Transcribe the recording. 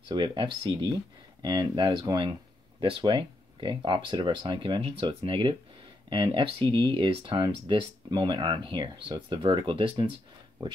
So we have FCD, and that is going this way, okay, opposite of our sign convention, so it's negative. And FCD is times this moment arm here, so it's the vertical distance, which